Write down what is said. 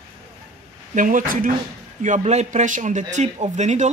Then what you do, you apply pressure on the tip of the needle.